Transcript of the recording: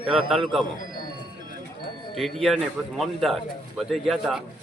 પેલા તાલુકામાં ટીડીયા ને પછી મામલતદાર બધે ગયા હતા.